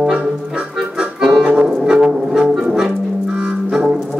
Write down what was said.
(no speech)